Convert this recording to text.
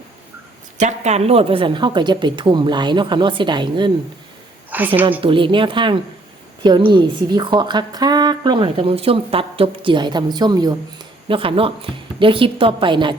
จัดการโลดว่าซั่น เฮาก็อย่าไปทุ่มหลายเนาะค่ะเนาะ เสียดายเงิน เพราะฉะนั้นตัวเลขแนวทางเที่ยวนี้สิวิเคราะห์คักๆ ลงให้ท่านผู้ชม ตัดจบเจือให้ท่านผู้ชมอยู่เนาะค่ะเนาะ เดี๋ยวคลิปต่อไปนะ